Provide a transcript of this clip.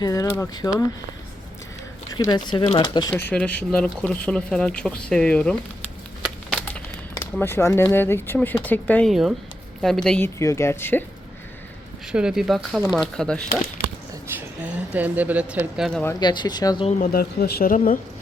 Şeylere bakıyorum. Çünkü ben seviyorum arkadaşlar. Şöyle şunların kurusunu falan çok seviyorum. Ama şimdi annemlere de gideceğim. İşte tek ben yiyorum. Yani bir de Yiğit yiyor gerçi. Şöyle bir bakalım arkadaşlar. Evet, şöyle de böyle terlikler de var. Gerçi hiç yaz olmadı arkadaşlar ama.